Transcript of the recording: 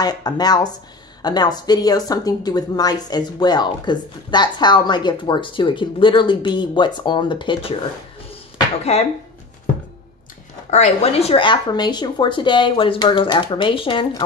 A mouse video, something to do with mice as well, because that's how my gift works too. It could literally be what's on the picture. Okay? All right, what is your affirmation for today? What is Virgo's affirmation? I